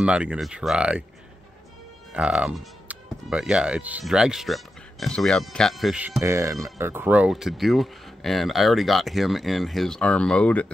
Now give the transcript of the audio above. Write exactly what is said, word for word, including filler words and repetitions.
I'm not even gonna try. Um, but yeah, it's Dragstrip. And so we have Catfish and a Crow to do. And I already got him in his arm mode.